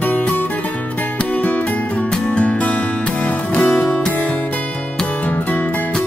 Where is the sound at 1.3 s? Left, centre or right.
Left.